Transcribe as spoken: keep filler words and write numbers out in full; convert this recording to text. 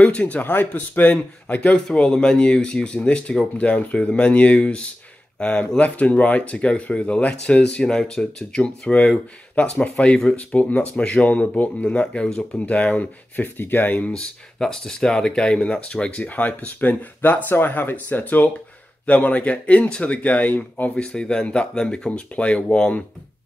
Boot into Hyperspin, I go through all the menus using this to go up and down through the menus, um, left and right to go through the letters, you know, to, to jump through. That's my favourites button, that's my genre button, and that goes up and down fifty games. That's to start a game and that's to exit Hyperspin. That's how I have it set up. Then when I get into the game, obviously then that then becomes player one.